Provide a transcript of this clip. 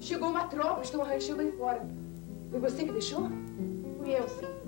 Chegou uma tropa, estão arranchando aí fora. Foi você que deixou? Fui eu, sim.